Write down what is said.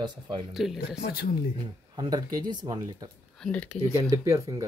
Of oil. 3 liters. Much only. 100 kgs, 1 liter. 100 kg. You can dip your finger.